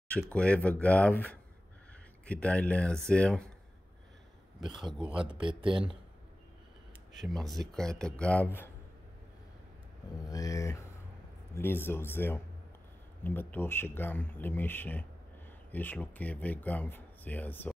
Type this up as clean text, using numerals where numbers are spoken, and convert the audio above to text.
כשכואב הגב, כדאי להיעזר בחגורת בטן שמחזיקה את הגב, ולי זה עוזר. אני בטוח שגם למי שיש לו כאבי גב זה יעזור.